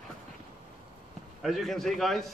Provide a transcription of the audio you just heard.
As you can see, guys,